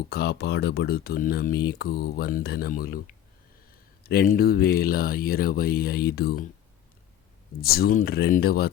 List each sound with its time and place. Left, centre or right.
0.1 s speech: left
7.6 s speech: left